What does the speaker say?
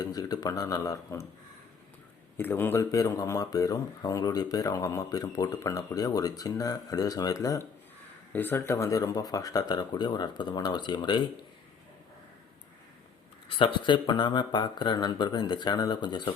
தெரிஞ்சுக்கிட்டு பண்ணால் நல்லாயிருக்கும். இதில் உங்கள் பேர் உங்கள் அம்மா பேரும் அவங்களுடைய பேர் அவங்க அம்மா பேரும் போட்டு பண்ணக்கூடிய ஒரு சின்ன, அதே சமயத்தில் ரிசல்ட்டை வந்து ரொம்ப ஃபாஸ்ட்டாக தரக்கூடிய ஒரு அற்புதமான வசிய முறை. சப்ஸ்கிரைப் பண்ணாமல் பார்க்குற நண்பர்கள் இந்த சேனலை கொஞ்சம்.